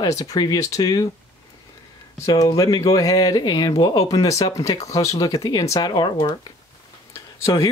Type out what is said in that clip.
As the previous two. So let me go ahead and we'll open this up and take a closer look at the inside artwork. So here